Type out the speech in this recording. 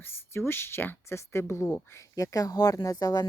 Товстюще це стебло, яке гарне зелене.